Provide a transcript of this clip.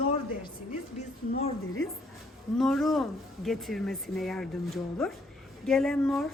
Nor dersiniz, biz nor deriz. Noru getirmesine yardımcı olur. Gelen nor.